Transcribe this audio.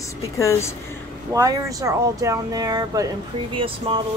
Because wires are all down there, but in previous models